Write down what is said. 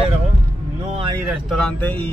Pero no hay restaurante.